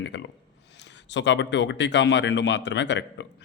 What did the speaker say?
ఎన్నికలు. సో కాబట్టి 1, 2 మాత్రమే కరెక్ట్.